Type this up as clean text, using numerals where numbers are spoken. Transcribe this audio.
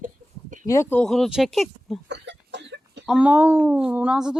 Gidelim de okulu çekek mi? Ama nasıl?